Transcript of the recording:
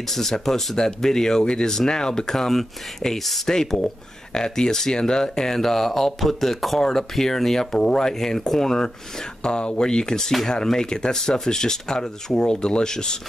Since I posted that video, it has now become a staple at the Hacienda, and I'll put the card up here in the upper right hand corner where you can see how to make it. That stuff is just out of this world delicious.